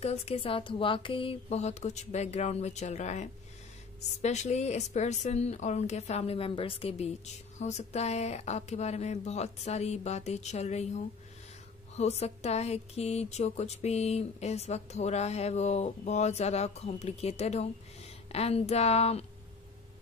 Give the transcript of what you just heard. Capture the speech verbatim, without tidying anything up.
के साथ वाकई बहुत कुछ बैकग्राउंड में चल रहा है, स्पेशली इस पर्सन और उनके फैमिली मेम्बर्स के बीच। हो सकता है आपके बारे में बहुत सारी बातें चल रही हों, हो सकता है कि जो कुछ भी इस वक्त हो रहा है वो बहुत ज़्यादा कॉम्प्लिकेटेड हो एंड।